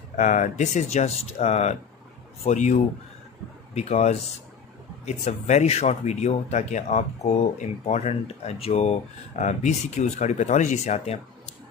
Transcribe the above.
This is just for you because it's a very short video, ताकि आपको important जो BCQs cardiopathology से आते हैं।